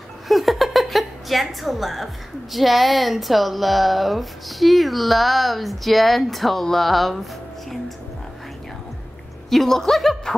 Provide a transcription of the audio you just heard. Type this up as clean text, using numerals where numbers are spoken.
Gentle love. Gentle love. She loves gentle love. Gentle love, I know. You look like a